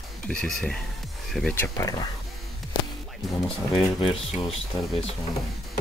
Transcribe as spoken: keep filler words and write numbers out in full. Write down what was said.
Sí, sí, sí, se ve chaparrón. Y vamos a ver versus tal vez un...